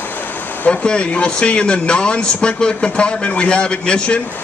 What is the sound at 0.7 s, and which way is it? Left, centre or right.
Speech, left.